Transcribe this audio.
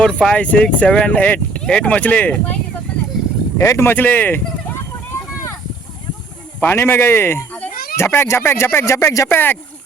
4, 5, 6, 7, 8, 8 मछली, 8 मछली पानी में गई. झपैक झपैक झपैक झपैक झपैक.